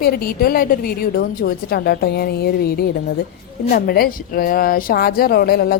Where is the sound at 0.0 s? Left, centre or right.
Left.